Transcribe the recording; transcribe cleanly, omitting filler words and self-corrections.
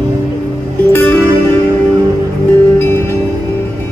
(no speech)